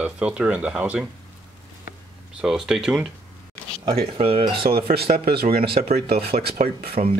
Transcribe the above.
Filter and the housing. So stay tuned. Okay, so the first step is we're going to separate the Flexpipe from